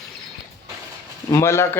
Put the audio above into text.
मला.